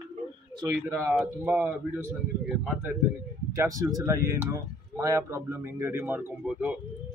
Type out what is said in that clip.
So ಇದರ ತುಂಬ videos ನಾನು ನಿಮಗೆ ಮಾಡ್ತಾ ಇರ್ತೀನಿ. ಕ್ಯಾಪ್ಸ್ಯೂಲ್ಸ್ ಎಲ್ಲ ಏನು, ಮಾಯಾ ಪ್ರಾಬ್ಲಮ್ ಹೆಂಗೆ ರೆಡಿ ಮಾಡ್ಕೊಬೋದು.